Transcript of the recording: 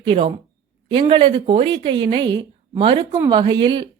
எங்களது கோரிக்கையினை மறுக்கும் வகையில்.